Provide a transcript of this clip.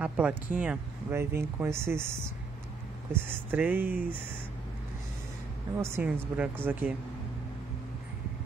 A plaquinha vai vir com esses três negocinhos brancos aqui.